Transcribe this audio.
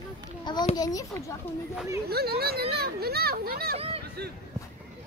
Avant de gagner, faut déjà qu'on ait gagné. Non, non, non, non, non, non, non, non, non.